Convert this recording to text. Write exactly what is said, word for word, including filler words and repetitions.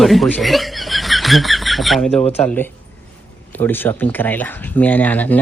खुश आहे. आता आम्ही दोघं चाललोय थोडी शॉपिंग करायला, मी आणि अनन्या.